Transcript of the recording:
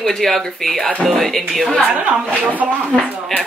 With geography, I thought India was. I don't know. I'm gonna go for long. So.